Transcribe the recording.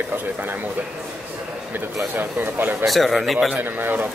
Veikkausliigaa näin muuten? Mitä tulee siellä, kuinka paljon Seuraan niin paljon enemmän Eurooppaa?